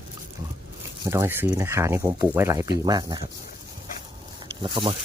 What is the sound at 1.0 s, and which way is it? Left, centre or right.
Speech, centre.